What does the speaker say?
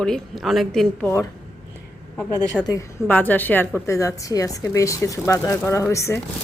করি। অনেক দিন পর আপনাদের সাথে বাজার শেয়ার করতে যাচ্ছি। আজকে বেশ কিছু বাজার করা হয়েছে।